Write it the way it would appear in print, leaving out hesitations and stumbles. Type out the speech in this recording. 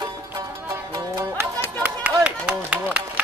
おー、すごい。